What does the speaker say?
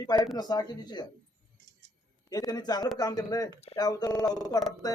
Pipe 6 केजीची आहे. हे त्यांनी चांगलं काम केलंय, त्याबद्दल वाटतंय.